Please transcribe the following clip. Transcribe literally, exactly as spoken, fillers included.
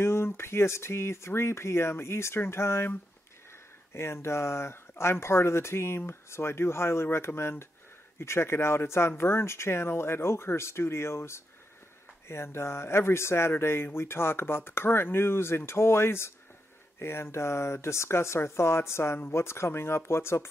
Noon P S T, three P M Eastern Time. And uh, I'm part of the team, so I do highly recommend you check it out. It's on Vern's channel at Oakhurst Studios. And uh, every Saturday we talk about the current news in toys and uh, discuss our thoughts on what's coming up, what's up.